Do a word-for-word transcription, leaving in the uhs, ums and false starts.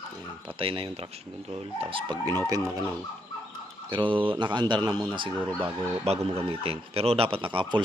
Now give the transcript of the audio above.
Ayan, patay na yung traction control. Tapos pag inopen mo, ganun. Pero naka-andar na muna siguro bago, bago mo gamitin. Pero dapat naka full.